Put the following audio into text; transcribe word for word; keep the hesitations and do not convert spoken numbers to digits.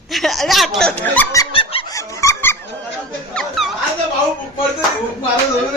अरे आटलं. भाऊ.